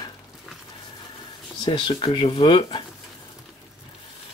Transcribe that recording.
C'est ce que je veux.